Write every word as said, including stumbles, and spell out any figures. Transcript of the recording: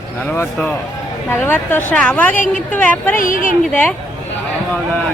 ನಲವತ್ತು. ನಲ್ವತ್ತು ವರ್ಷ. ಅವಾಗ ಹೆಂಗಿತ್ತು ವ್ಯಾಪಾರ, ಈಗ ಹೆಂಗಿದೆ? ಆವಾಗ.